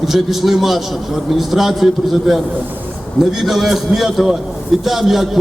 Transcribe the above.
І вже пішли маршем до адміністрації президента, навідали Ахметова, і там як.